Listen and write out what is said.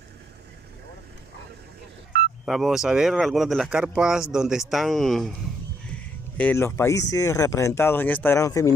Vamos a ver algunas de las carpas donde están los países representados en esta gran feminal.